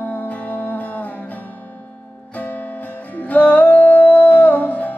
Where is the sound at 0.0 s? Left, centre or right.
Left.